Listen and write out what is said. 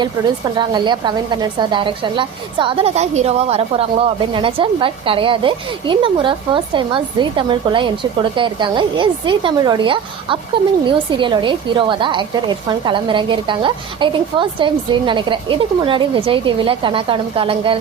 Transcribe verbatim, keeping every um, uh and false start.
Produce பண்ணுறாங்க இல்லையா Praveen Kannan sir டைரக்ஷனில். ஸோ அதில் தான் ஹீரோவாக வர போகிறாங்களோ அப்படின்னு நினச்சேன். பட் கிடையாது. இந்த முறை ஃபர்ஸ்ட் டைமாக ஜீ தமிழுக்குள்ளே என்ட்ரி கொடுக்க இருக்காங்க. எஸ், ஜீ தமிழோடைய அப்கமிங் நியூ சீரியலோடைய ஹீரோவாக தான் ஆக்டர் இர்ஃபான் களமிறங்கி இருக்காங்க. I think first time ஜீன்னு நினைக்கிறேன். இதுக்கு முன்னாடி விஜய் டிவியில் கனா காணும் காலங்கள்.